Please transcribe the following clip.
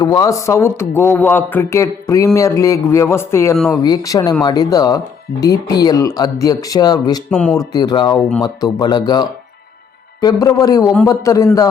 South Goa Cricket Premier League ವ್ಯವಸ್ಥೆಯನ್ನು ವೀಕ್ಷಣೆ ಮಾಡಿದ ಡಿಪಿಎಲ್ ಅಧ್ಯಕ್ಷ ವಿಷ್ಣುಮೂರ್ತಿ ರಾವ್ ಮತ್ತು ಬಳಗ. ಫೆಬ್ರವರಿ 9ರಿಂದ.